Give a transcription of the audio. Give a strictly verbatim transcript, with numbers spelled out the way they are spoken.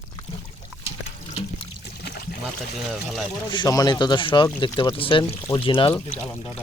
সম্মানিত দর্শক, দেখতে পাচ্ছেন অরিজিনাল।